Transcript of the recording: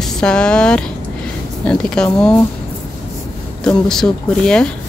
Besar, nanti kamu tumbuh subur ya.